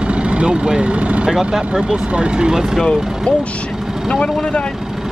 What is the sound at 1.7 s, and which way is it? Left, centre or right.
Speech, right.